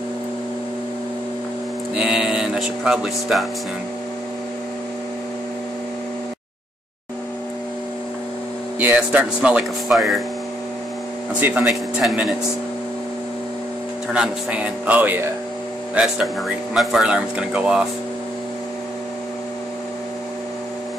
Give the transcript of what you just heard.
And I should probably stop soon. Yeah, it's starting to smell like a fire. I'll see if I make it to 10 minutes. Turn on the fan. Oh yeah, that's starting to reek. My fire alarm is going to go off.